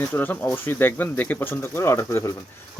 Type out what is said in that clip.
নিয়ে চলে আসলাম। অবশ্যই দেখবেন, দেখে পছন্দ করে অর্ডার করে ফেলবেন।